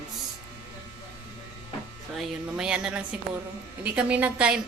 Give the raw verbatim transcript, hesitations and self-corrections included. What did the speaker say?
So, ayun, mamaya na lang siguro. Hindi kami nagkain.